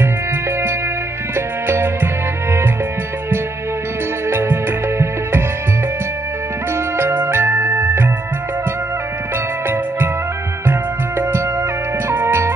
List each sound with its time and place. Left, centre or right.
1.3 s music: right
4.3 s music: right
6.7 s music: right
10.7 s music: right